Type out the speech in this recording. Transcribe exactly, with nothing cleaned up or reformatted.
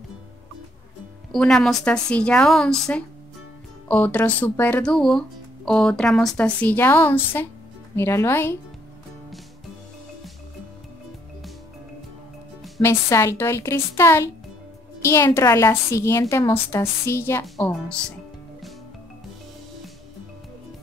Una mostacilla once, otro super dúo, otra mostacilla once, míralo ahí. Me salto el cristal y entro a la siguiente mostacilla once.